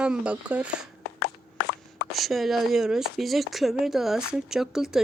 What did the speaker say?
Bakır. Şöyle alıyoruz. Bize kömür de lazım. Çakıl taşı.